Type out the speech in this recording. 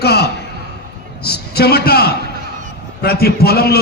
చెమట ప్రతి పొలంలో.